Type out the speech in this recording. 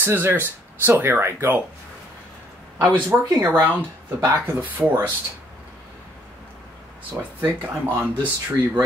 Scissors, so here I go. I was working around the back of the forest, so I think I'm on this tree right.